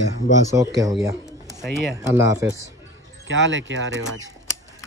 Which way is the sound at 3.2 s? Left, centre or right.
Right.